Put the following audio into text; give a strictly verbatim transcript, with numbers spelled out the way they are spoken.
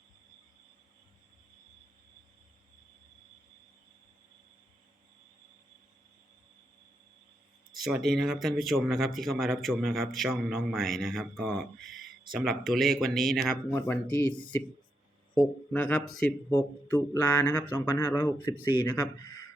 สวัสดีนะครับท่านผู้ชมนะครับที่เข้ามารับชมนะครับ ช่องน้องใหม่นะครับ ก็ สำหรับตัวเลขวันนี้นะครับ งวดวันที่ สิบหก นะครับ สิบหก ตุลานะครับ สองพันห้าร้อยหกสิบสี่ นะครับ